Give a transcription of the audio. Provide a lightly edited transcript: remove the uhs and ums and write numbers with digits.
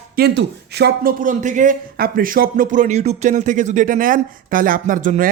কিন্তু স্বপ্নপূরণ থেকে, আপনি স্বপ্নপূরণ ইউটিউব চ্যানেল থেকে যদি এটা নেন তাহলে আপনার জন্য।